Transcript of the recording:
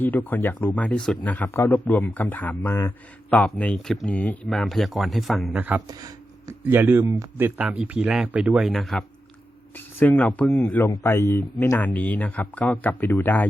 ที่ทุกคนอยากรู้มากที่สุดนะครับ ก็รวบรวมคำถามมาตอบในคลิปนี้มาพยากรณ์ให้ฟังนะครับ อย่าลืมติดตาม EP แรกไปด้วยนะครับ ซึ่งเราเพิ่งลงไปไม่นานนี้นะครับ ก็กลับไปดูได้